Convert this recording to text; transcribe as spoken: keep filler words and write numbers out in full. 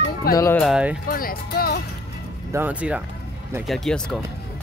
No lo grabé. Con la escoba. No, mentira. Me aquí al kiosco.